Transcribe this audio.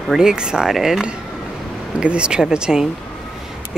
Pretty excited. Look at this travertine.